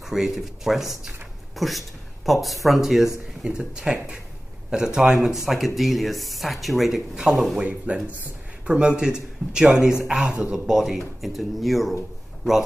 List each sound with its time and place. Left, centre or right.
0.0 s speech: centre
3.4 s speech: centre
7.6 s speech: right; by 11.9 s centre